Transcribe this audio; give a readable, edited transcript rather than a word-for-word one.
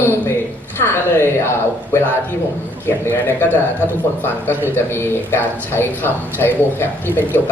เพลง ค่ะ ก็เลยเวลาที่ผมเขียนเนื้อเนี่ยก็จะถ้าทุกคนฟังก็คือจะมีการใช้คำใช้ vocab ที่เป็นเกี่ยวกับ